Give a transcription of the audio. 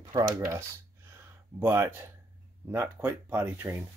Progress, but not quite potty trained.